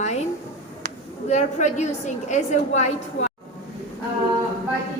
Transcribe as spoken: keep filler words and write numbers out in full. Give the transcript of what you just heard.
Wine. We are producing as a white wine, uh, but.